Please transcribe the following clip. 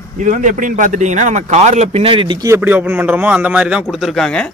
இது வந்து எப்படின்னு பார்த்துட்டிங்கன்னா நம்ம காரில் பின்னாடி டிக்கி எப்படி ஓப்பன் பண்ணுறோமோ அந்த மாதிரி தான் கொடுத்துருக்காங்க.